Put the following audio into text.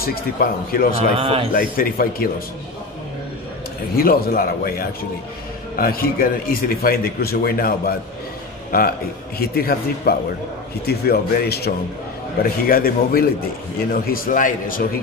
60 pounds. He lost like 35 kilos. And he lost a lot of weight, actually. He can easily find the cruiserweight now, but he still has his power. He still feels very strong, but he got the mobility. You know, he's lighter, so he